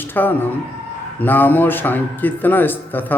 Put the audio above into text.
নাম সংকীর্তনস্তথা।